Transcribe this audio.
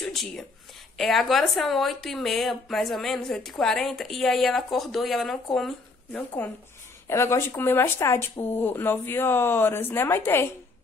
O dia. Agora são 8:30, mais ou menos, 8:40, e aí ela acordou e ela não come, não come. Ela gosta de comer mais tarde, tipo 9 horas, né, Maitê?